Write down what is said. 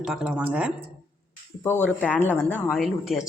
பார்க்கலாம் வாங்க. இப்போ ஒரு பேனில் வந்து ஆயில் ஊற்றியாச்சு.